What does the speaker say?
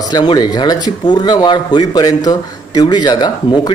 असल्यामुळे झाडाची पूर्ण वाढ होईपर्यंत तेवढी जागा मोकळी.